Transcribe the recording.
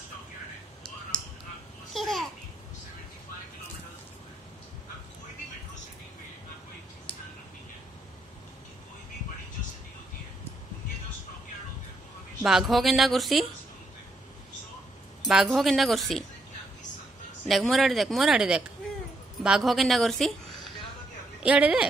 ବାଘ କେନ୍ତା କରସି? ବାଘ କେନ୍ତା କରସି? ଦେଖ, ମୋର୍ ଆଡ଼େ ଦେଖ, ମୋର୍ ଆଡ଼େ ଦେଖ। ବାଘ କେନ୍ତା କରସି? ଇଆଡ଼େ ଦେଖ।